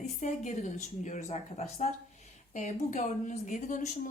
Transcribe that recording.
İse geri dönüşüm diyoruz arkadaşlar. Bu gördüğünüz geri dönüşüm.